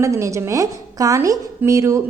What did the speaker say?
నిజమే. కానీ మీరు.